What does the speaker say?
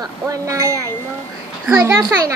อ้วนหน้าใหญ่มากเขาจะใส่